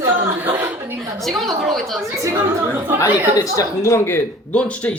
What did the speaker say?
지금도 그러고 있잖아, 지금. 지금도. 아니 근데 진짜 궁금한 게 넌 진짜.